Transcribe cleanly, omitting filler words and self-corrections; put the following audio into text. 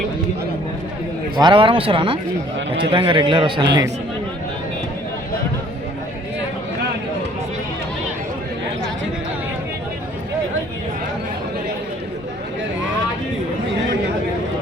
వారం వారం వస్తారా అన్న? ఖచ్చితంగా రెగ్యులర్ వస్తాను.